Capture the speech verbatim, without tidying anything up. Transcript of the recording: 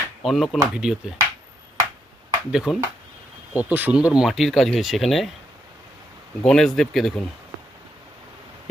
অন্য কোনো ভিডিওতে। দেখুন কত সুন্দর মাটির কাজ হয়েছে এখানে। গণেশ দেবকে দেখুন।